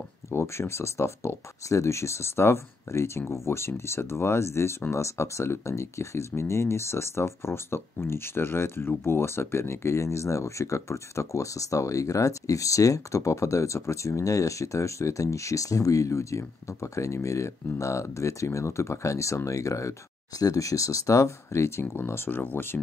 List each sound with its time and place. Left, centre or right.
0.3 s speech: left